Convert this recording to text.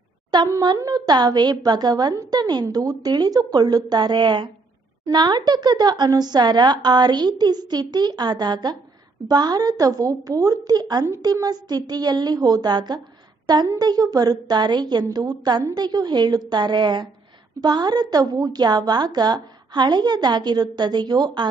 ತಮ್ಮನ್ನು ತಾವೇ ಭಗವಂತನೆಂದು ತಿಳಿದುಕೊಳ್ಳುತ್ತಾರೆ. ನಾಟಕದ ಅನುಸಾರ ಆ ರೀತಿ ಸ್ಥಿತಿ ಆದಾಗ, ಭಾರತವು ಪೂರ್ತಿ ಅಂತಿಮ ಸ್ಥಿತಿಯಲ್ಲಿ ಹೋದಾಗ ತಂದೆಯು ಬರುತ್ತಾರೆ ಎಂದು ತಂದೆಯು ಹೇಳುತ್ತಾರೆ. ಭಾರತವು ಯಾವಾಗ ಹಳೆಯದಾಗಿರುತ್ತದೆಯೋ.